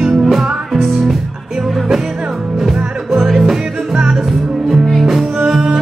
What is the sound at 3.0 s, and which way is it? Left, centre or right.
Music, centre.